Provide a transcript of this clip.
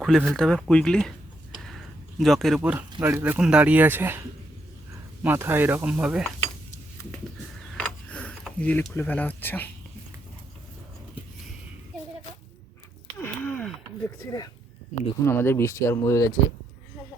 খুলে ফেলতে হবে কুইকলি। জকের উপর গাড়ি দেখুন দাঁড়িয়ে আছে, মাথা এরকমভাবে ইজিলি খুলে ফেলা হচ্ছে। দেখছি রে। দেখুন আমাদের বৃষ্টি আরম্ভ হয়ে গেছে।